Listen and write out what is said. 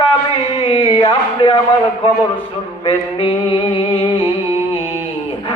নবী, আপনি আমার খবর শুনবেননি?